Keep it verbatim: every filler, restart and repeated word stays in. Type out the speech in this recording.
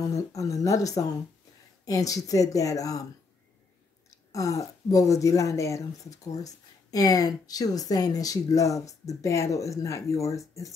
On, on another song, and she said that, um, uh, what was Yolanda Adams, of course, and she was saying that she loves The Battle Is Not Yours, It's